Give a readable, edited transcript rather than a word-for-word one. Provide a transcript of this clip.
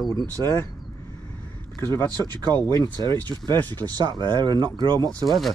I wouldn't say, because we've had such a cold winter, it's just basically sat there and not grown whatsoever.